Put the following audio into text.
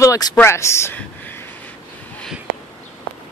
Express.